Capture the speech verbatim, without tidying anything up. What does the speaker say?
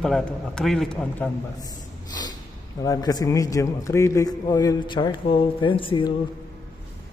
Pala to, acrylic on canvas. Marami kasi medium, acrylic, oil, charcoal, pencil.